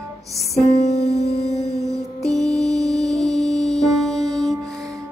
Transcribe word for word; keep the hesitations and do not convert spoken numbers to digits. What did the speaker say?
C D。